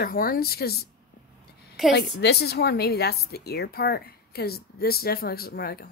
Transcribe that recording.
Horns, because like this is horn, maybe that's the ear part, because this definitely looks more like a